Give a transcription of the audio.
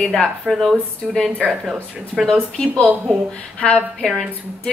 That for those students, or for those students, for those people who have parents who did